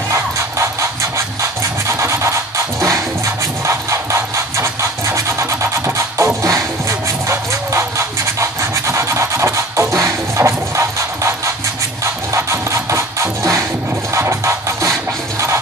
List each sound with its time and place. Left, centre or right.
0.1 s music: right